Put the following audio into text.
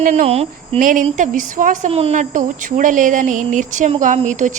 నేనింత విశ్వాసమున్నట్టు చూడలేదని నిశ్చయముగా మీతో.